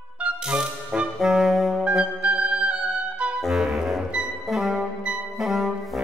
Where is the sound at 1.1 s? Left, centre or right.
Centre.